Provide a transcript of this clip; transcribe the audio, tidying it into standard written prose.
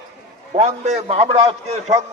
বন্দে আমরা আজকে।